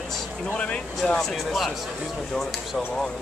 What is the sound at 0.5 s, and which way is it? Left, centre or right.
Speech, centre.